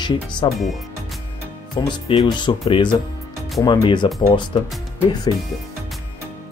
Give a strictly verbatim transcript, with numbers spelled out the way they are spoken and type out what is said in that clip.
Sabor. Fomos pegos de surpresa com uma mesa posta perfeita.